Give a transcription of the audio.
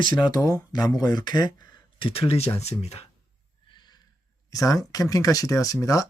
지나도 나무가 이렇게 뒤틀리지 않습니다. 이상 캠핑카 시대였습니다.